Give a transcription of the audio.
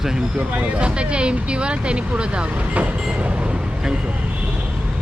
हिमतीवर पुढे जावं. स्वतःच्या हिमतीवर त्यांनी पुढं जावं. Thank you.